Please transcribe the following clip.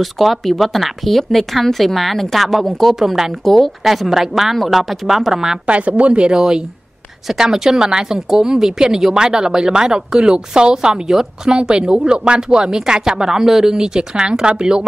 ស្គាល់ពីវឌ្ឍនភាពនៃខណ្ឌសីមានិងការបោះបង្គោលព្រំដែនគោកដែលសម្រេចបានមកដល់បច្ចុប្បន្នប្រមាណ84%។ សកម្មជនបណ្ដាញសង្គមវិភាគនយោបាយដ៏ល្បីល្បាញគឺលោកសូសមយុទ្ធក្នុងពេលនោះលោកបានធ្វើឲ្យមានការចាប់អារម្មណ៍លើរឿងនេះជាខ្លាំងក្រោយពីលោក។